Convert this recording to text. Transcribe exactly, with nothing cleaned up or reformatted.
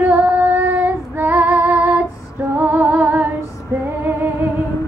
Was that star-spangled?